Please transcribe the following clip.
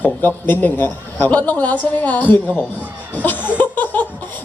ผมก็นิดนึงฮะครับ ลดลงแล้วใช่ไหมคะ ขึ้นครับผม